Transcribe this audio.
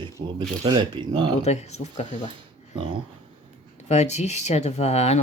Byłoby trochę lepiej. No, ale Tutaj słówka chyba. No. 22, no.